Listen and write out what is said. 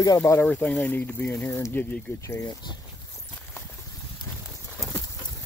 We got about everything they need to be in here and give you a good chance.